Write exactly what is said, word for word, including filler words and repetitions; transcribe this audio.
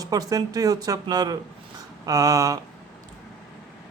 পার্সেন্টই হচ্ছে আপনার।